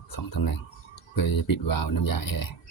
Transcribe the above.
2ตำแหน่ง เพื่อจะปิดวาล์วน้ำยาแอร์